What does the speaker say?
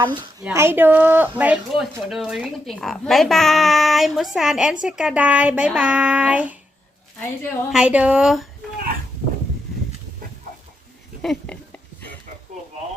Hej då. Bye. Själv också, du har ju ingenting. Bye bye morsan, älskar dig. Bye bye. Hej då. Hej då.